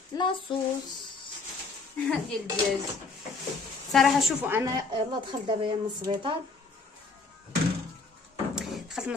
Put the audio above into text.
La sauce ديال الدجاج. صراحة شوفوا أنا يلاه دخلت دابا من السبيطار، دخلت من.